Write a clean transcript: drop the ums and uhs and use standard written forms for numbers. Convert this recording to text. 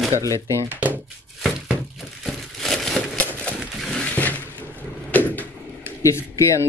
कर लेते हैं। इसके अंदर।